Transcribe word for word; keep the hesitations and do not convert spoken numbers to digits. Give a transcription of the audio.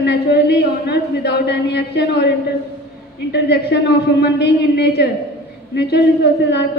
Naturally on earth without any action or inter- interjection of human being in nature. Natural resources are.